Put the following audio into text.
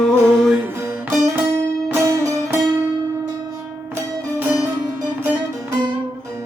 Oy.